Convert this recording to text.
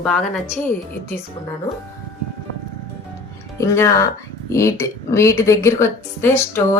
బాగా నచ్చి ఇది తీసుకున్నాను. ఇంకా వీటి దగ్గరికి వస్తే స్టోర్.